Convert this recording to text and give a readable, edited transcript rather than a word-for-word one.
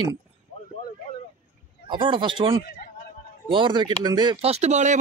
அவரோட first one over the விக்கெட்லேருந்து first பாலே.